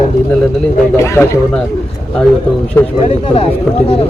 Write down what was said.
ಒಂದು ಹಿನ್ನೆಲೆಯಲ್ಲಿ ಇದೊಂದು ಅವಕಾಶವನ್ನು ನಾವು ಇವತ್ತು ವಿಶೇಷವಾಗಿ ಕಲ್ಪಿಸಿಕೊಟ್ಟಿದ್ದೀವಿ.